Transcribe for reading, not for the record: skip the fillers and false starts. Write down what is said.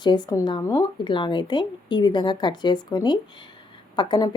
చేసుకుందాము. ఇట్లాగైతే ఈ విధంగా కట్ చేసుకొని పక్కన.